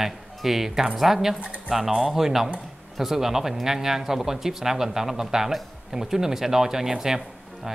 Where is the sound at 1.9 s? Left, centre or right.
Centre.